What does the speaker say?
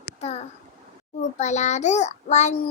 മൂപ്പലാറ്.